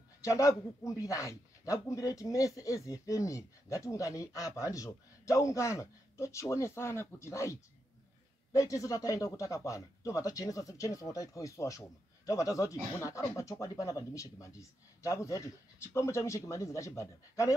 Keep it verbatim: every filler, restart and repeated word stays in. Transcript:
Chandakukukumbirai, ndakukumbirai kuti mese as a family ngatiunganei apa, handizvo? Taungana tochionesana kuti right, dai tese tataenda uko takakwana, tobva tachenesa sekucheneswa kwataitwa isu vashoma, tobva taziva kuti munhu akaromba chokwadi panapa ndiMisheki Mandisi. Takuziva kuti chikwambo chaMisheki Mandisi ngachibhadhara kana.